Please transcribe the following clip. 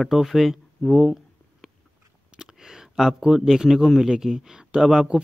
Cut off है वो आपको देखने को मिलेगी। तो अब आपको।